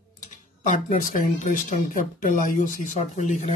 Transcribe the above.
Partners का interest on capital IOC short में लिख रहे हैं।